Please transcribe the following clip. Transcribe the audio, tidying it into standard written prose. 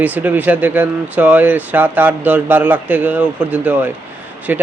রিসোর্টের ভিসা দেখেন 6, 7, 8, 10, 12 লাখ থেকে পর্যন্ত হয়। সেটা।